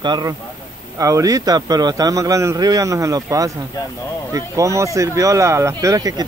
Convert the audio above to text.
Carro. Ahorita, pero está más grande el río, ya no se lo pasa. Ya no. ¿Y cómo sirvió las piedras que quitaron?